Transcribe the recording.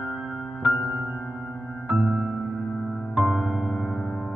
(no speech)